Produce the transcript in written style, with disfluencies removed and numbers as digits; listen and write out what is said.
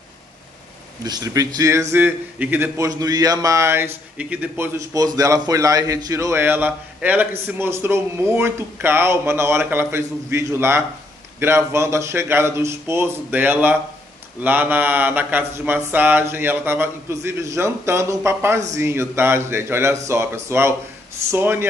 De striptease e que depois não ia mais, e que depois o esposo dela foi lá e retirou ela. Ela que se mostrou muito calma na hora que ela fez o vídeo lá, gravando a chegada do esposo dela lá na casa de massagem. Ela tava, inclusive, jantando um papazinho, tá, gente? Olha só, pessoal. Sônia.